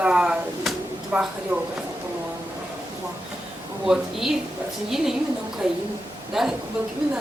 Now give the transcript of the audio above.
Два хореографа, по-моему. Два. Вот. И оценили именно Украину. Дали кубок именно.